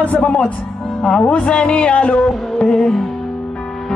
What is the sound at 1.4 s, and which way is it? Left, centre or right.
Speech, left.